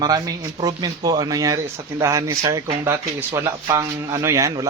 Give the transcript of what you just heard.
Maraming improvement po ang nangyari sa tindahan ni sir. Kung dati is wala pang ano yan, wala.